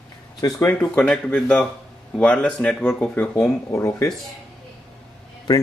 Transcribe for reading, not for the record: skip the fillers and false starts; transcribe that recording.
So it's going to connect with the wireless network of your home or office.